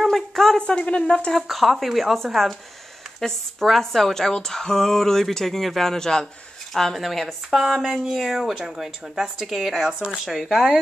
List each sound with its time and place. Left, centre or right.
0.1 s a sound: centre
0.6 s speech: left
1.3 s speech: centre